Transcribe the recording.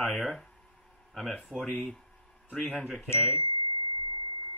Higher. I'm at 4,300K.